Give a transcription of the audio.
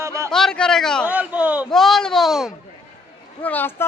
পার করেগা। বল bomb. পুরো রাস্তা।